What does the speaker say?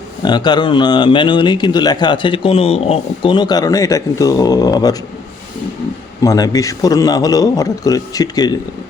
কারণ ম্যানুয়ালি কিন্তু লেখা আছে যে কোনো কোনো কারণে এটা কিন্তু আবার মানে বিস্ফোরণ না হলেও হঠাৎ করে ছিটকে।